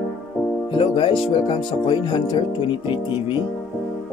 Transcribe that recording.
Hello guys, welcome sa Coin Hunter 23 TV.